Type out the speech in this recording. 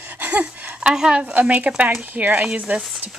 I have a makeup bag here. I use this to